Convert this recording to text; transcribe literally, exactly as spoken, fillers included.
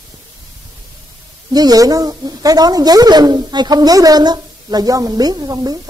Như vậy nó cái đó nó dấy lên hay không dấy lên đó là do mình biết hay không biết.